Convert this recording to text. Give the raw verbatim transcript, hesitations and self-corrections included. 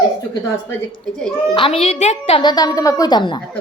চোখে তো হাসপাতাল। আমি যদি দেখতাম তাহলে আমি তোমার কইতাম না।